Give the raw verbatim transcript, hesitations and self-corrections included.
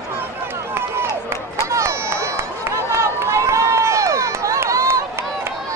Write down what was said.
Come on! Come on, Plato!